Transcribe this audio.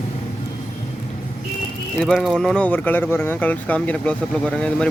இது பாருங்கள், ஒன்று ஒன்று ஒவ்வொரு கலர் பாருங்கள். கலர்ஸ் காமிக்கிற க்ளோஸ்அப்பில் பாருங்கள். இது மாதிரி.